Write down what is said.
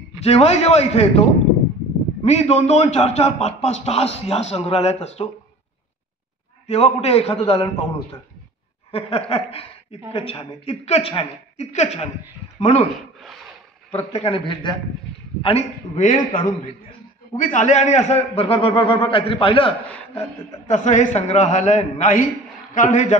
जेव्हा जेव्हा इथे येतो मी 2-2, 4-4, 5-5 तास या संग्रहालयात असतो, तेव्हा कुठे एखादं दालन पाहून होतं. इतकं छान आहे, इतकं छान आहे, इतकं छान आहे. म्हणून प्रत्येकाने भेट द्या आणि वेळ काढून भेट द्या. उगीच आले आणि असं बरोबर बरोबर बरोबर काहीतरी पाहिलं, तसं हे संग्रहालय नाही, कारण हे जग.